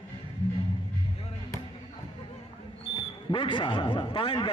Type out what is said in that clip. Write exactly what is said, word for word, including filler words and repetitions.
Good sir, point.